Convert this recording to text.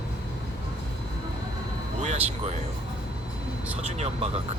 오해하신 거예요. 서준이 엄마가.